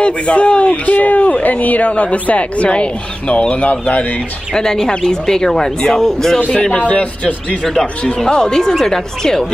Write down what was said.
It's so cute. And you don't know the sex, right? No, no, not at that age. And then you have these bigger ones. Yeah, they're the same as this, just these are ducks. These ones. Oh, these ones are ducks too.